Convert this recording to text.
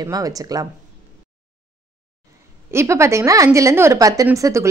வச்சுக்கலாம். இப்போ பார்த்தீங்கன்னா 5லேருந்து ஒரு 10 நிமிஷத்துக்குள்ள.